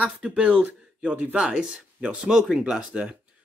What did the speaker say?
Have to build your device, your smoke ring blaster,